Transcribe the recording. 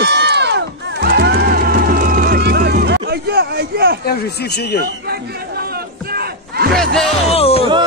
Receive.